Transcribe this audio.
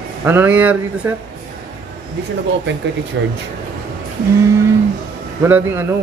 Ano nangyayari dito, sir? Hindi siya nag-open kahit i-charge. Wala ding ano.